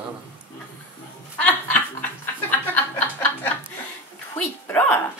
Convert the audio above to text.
Skitbra!